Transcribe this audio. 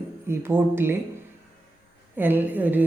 ഈ പോട്ടിൽ ഒരു.